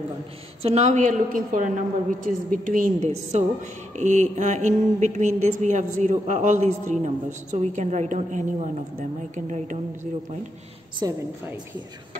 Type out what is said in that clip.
On. So now we are looking for a number which is between this. So in between this we have 0, all these three numbers. So we can write down any one of them. I can write down 0.75 here.